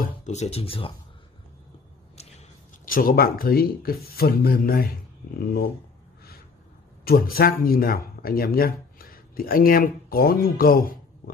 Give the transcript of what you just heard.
Tôi sẽ chỉnh sửa cho các bạn thấy cái phần mềm này nó chuẩn xác như nào anh em nhé. Thì anh em có nhu cầu.